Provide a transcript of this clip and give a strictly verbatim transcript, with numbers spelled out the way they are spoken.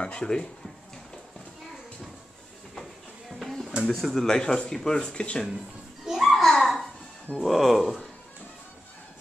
Actually. And this is the lighthouse keeper's kitchen. Yeah. Whoa.